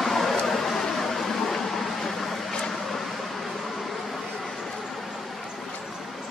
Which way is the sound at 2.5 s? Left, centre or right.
Left.